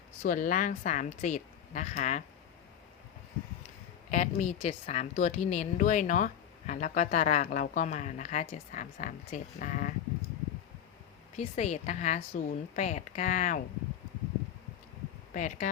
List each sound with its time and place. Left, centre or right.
0.2 s a woman's voice: left
4.1 s a woman's voice: left
11.3 s a woman's voice: left
15.3 s speech: left